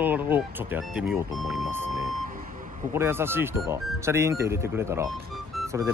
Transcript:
をちょっとやってみようと思いますね。心優しい人がチャリーンって入れてくれたら、それで。